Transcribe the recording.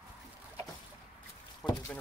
Which has been